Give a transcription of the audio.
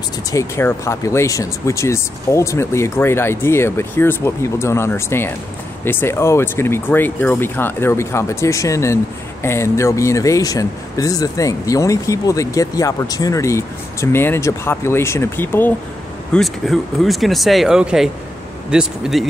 To take care of populations, which is ultimately a great idea, but here's what people don't understand. They say, oh, it's going to be great, there will be competition and there will be innovation. But this is the thing, the only people that get the opportunity to manage a population of people, who's going to say, okay,